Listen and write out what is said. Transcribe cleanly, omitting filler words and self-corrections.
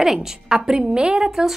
Diferente. A primeira